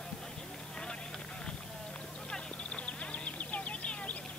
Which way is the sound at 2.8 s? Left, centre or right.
Left.